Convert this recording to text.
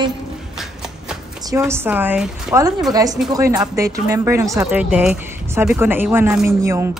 It's your side. O, alam niyo ba guys, hindi ko kayo na-update. Remember nung Saturday, sabi ko naiwan namin yung